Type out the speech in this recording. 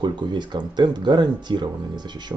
Поскольку весь контент гарантированно не защищен.